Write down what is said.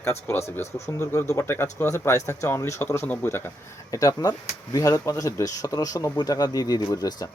কাজ করা আছে, খুব সুন্দর করে দোপাট্টায় কাজ করা আছে। প্রাইস থাকছে অনলি 1790 টাকা। এটা আপনার 2050-এর ড্রেস, 1790 টাকা দিয়ে দিয়ে দিব ড্রেসটা।